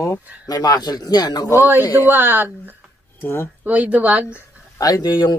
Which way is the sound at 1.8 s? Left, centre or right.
Left.